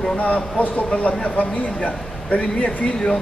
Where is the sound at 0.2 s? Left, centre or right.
Left.